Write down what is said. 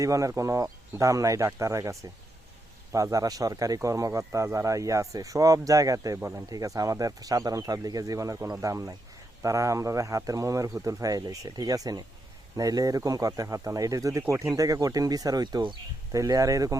জীবনের কোনো দাম নাই ডাক্তারের কাছে, বা যারা সরকারি কর্মকর্তা যারা ইয়ে আছে সব জায়গাতে বলেন, ঠিক আছে, আমাদের সাধারণ পাবলিকের জীবনের কোনো দাম নাই। তারা আমরা হাতের মোমের পুতুল ফাইল লাইছে, ঠিক আছে নি? নাইলে এরকম করতে পারতো না। এটা যদি কঠিন থেকে কঠিন বিচার হইতো তাইলে আর এরকম।